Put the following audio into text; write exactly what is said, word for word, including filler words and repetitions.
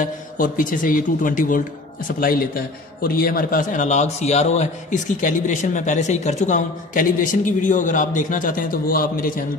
और पीछे से ये to twenty volt supply लेता है। और ये हमारे पास analogue C R O है। इसकी कैलिब्रेशन मैं पहले से ही कर चुका हूँ। कैलिब्रेशन की वीडियो अगर आप देखना चाहते हैं तो वो आप मेरे चैनल।